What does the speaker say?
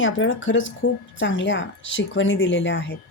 आपल्याला खरंच खूप चांगल्या शिकवणी दिलेल्या आहेत.